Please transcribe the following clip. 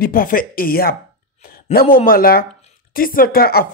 Li pa fè eyap. Nan moman la, Ti Sanka ap.